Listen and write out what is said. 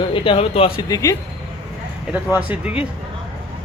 এটা হবে তোহা সিদ্দিকি, এটা তোহা সিদ্দিকি।